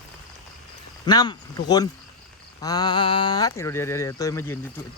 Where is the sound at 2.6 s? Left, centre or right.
Centre.